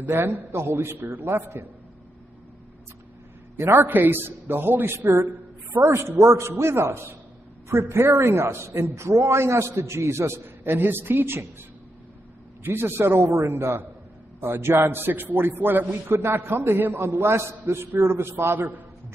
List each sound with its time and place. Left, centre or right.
0.0 s a man's voice: right
3.5 s a man's voice: right
12.6 s a man's voice: right
14.4 s a man's voice: right